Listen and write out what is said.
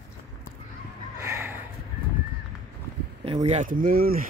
And we got the moon.